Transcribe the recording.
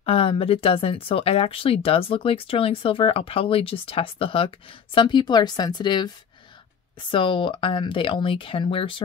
But it doesn't. So it actually does look like sterling silver. I'll probably just test the hook. Some people are sensitive, so they only can wear